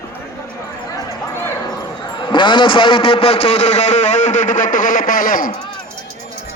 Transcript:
జ్ఞాన సాయి దీపక్ చౌదరి గారు, ఆవులరెడ్డి కొత్తగొల్లపాలెం.